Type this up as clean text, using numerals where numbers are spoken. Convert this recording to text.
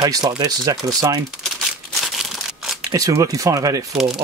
Case like this, exactly the same. It's been working fine. I've had it for